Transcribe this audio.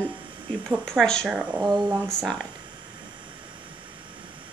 You put pressure all alongside.